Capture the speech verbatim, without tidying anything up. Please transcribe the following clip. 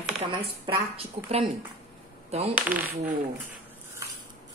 Ficar mais prático pra mim. Então, eu vou...